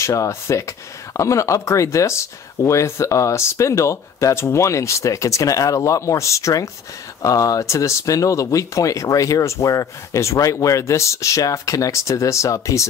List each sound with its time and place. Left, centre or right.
0.0 s speech: left